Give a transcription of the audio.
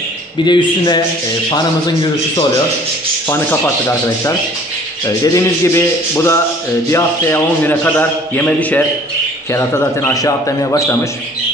Bir de üstüne fanımızın gürültüsü oluyor. Fanı kapattık arkadaşlar. Dediğimiz gibi bu da bir haftaya 10 güne kadar yeme düşer. Kerata zaten aşağı atlamaya başlamış.